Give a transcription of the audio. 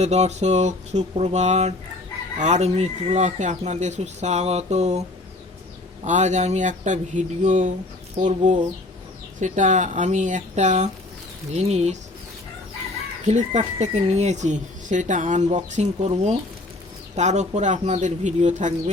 দর্শক, সুপ্রভাত। আর মিক্স ব্লকে আপনাদের সুস্বাগত। আজ আমি একটা ভিডিও করব, সেটা আমি একটা জিনিস ফ্লিপকার্ট থেকে নিয়েছি, সেটা আনবক্সিং করব, তার উপরে আপনাদের ভিডিও থাকবে।